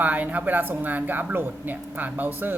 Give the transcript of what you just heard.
ล์นะครับ เวลาส่งงานก็อัปโหลดเนี่ยผ่านเบราว์เซอร์